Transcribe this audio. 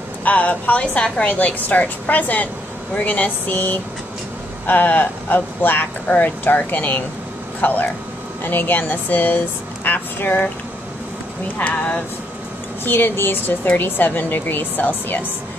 Polysaccharide like starch present, we're going to see a black or a darkening color. And again, this is after we have heated these to 37 degrees Celsius.